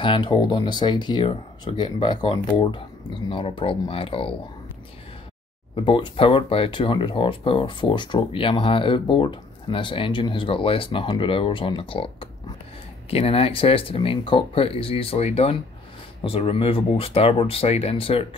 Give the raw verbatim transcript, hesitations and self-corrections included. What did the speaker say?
Handhold on the side here, so getting back on board is not a problem at all. The boat's powered by a two hundred horsepower four-stroke Yamaha outboard, and this engine has got less than a hundred hours on the clock. Gaining access to the main cockpit is easily done. There's a removable starboard side insert.